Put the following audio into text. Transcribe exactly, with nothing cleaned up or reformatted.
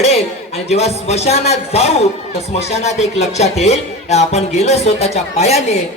पडेल आणि जेव्हा स्मशानात जाऊ तर स्मशानात एक लक्षात येईल की आपण गेलो स्वतःच्या पायाने.